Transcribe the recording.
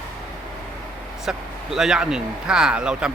สักระยะหนึ่งถ้าเราจำ